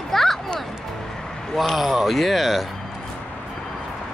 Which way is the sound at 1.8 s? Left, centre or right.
Centre.